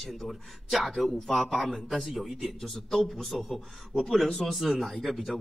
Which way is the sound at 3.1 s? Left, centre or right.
Centre.